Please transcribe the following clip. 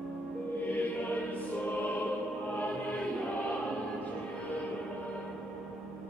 Even so, are the young children.